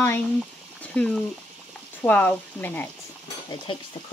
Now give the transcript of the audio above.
9 to 12 minutes it takes to cook.